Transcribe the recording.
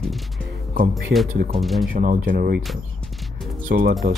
compared to the conventional generators. Solar does